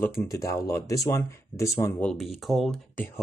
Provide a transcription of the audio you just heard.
Looking to download this one. This one will be called the.